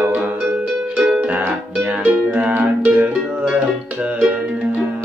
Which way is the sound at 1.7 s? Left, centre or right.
Right.